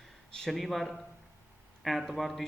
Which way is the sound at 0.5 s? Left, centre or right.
Centre.